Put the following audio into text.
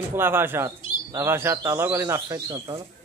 Com Lava Jato. Lava Jato tá logo ali na frente cantando.